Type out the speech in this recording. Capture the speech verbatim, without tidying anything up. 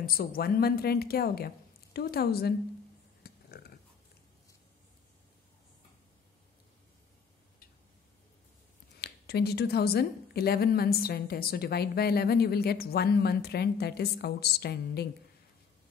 So one month rent क्या हो गया? Two thousand. Twenty two thousand eleven months rent है. So divide by eleven, you will get one month rent that is outstanding.